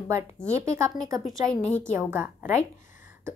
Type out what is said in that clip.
But ये pack आपने कभी ट्राई नहीं किया होगा, राइट? तो